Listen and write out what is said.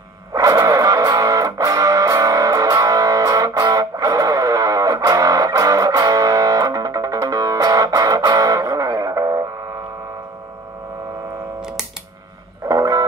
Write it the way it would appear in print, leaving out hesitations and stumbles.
(no speech)